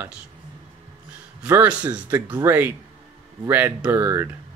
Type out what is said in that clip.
Versus the great Redbird.